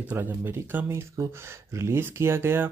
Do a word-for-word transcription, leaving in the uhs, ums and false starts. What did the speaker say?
तो आज अमेरिका में इसको रिलीज़ किया गया।